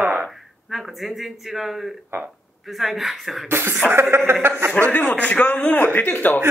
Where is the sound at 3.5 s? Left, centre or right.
Right.